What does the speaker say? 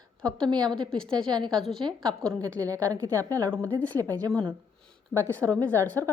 फक्त मी यामध्ये पिस्त्याचे आणि काजूचे काप करून घेतलेले आहे, कारण की ते आपल्या लाडूमध्ये दिसले पाहिजे म्हणून. बाकी सर्व मी जाडसर.